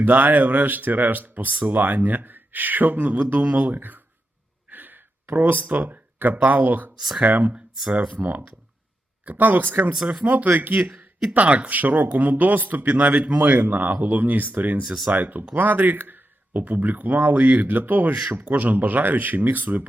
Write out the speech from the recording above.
Кидає, врешті-решт, посилання. Що б ви думали? Просто каталог схем CF Moto. Каталог схем CF Moto, які і так в широкому доступі, навіть ми на головній сторінці сайту Quadric опублікували їх для того, щоб кожен бажаючий міг собі.